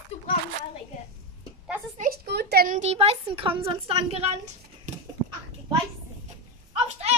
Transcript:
Du Braunhaarige. Das ist nicht gut, denn die Weißen kommen sonst angerannt. Ach, die Weißen. Aufstehen!